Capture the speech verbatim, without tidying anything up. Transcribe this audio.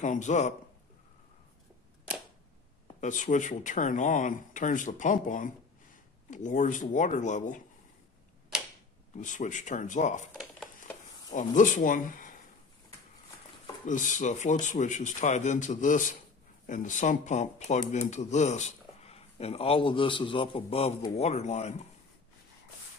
Comes up, that switch will turn on, turns the pump on, lowers the water level, the switch turns off. On this one, this uh, float switch is tied into this and the sump pump plugged into this, and all of this is up above the water line.